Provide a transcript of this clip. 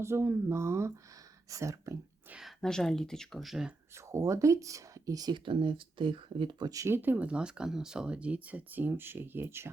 На серпень. На жаль, літочко вже сходить, і всі, хто не встиг відпочити, будь ласка, насолодіться цим, ще є час.